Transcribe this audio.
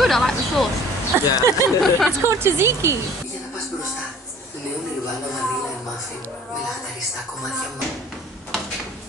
Good, I like the sauce. Yeah. It's called tzatziki. Για να πας μπροστά. Νέο Nirvana Vanilla and Muffin με λαχταριστά κομμάτια.